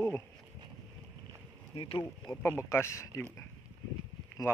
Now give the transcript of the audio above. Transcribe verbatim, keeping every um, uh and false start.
Oh, ini tuh apa bekas di.